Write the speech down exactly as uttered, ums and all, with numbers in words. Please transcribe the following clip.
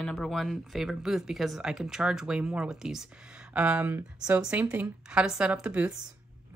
Number one favorite booth because I can charge way more with these. Um, so same thing, how to set up the booths.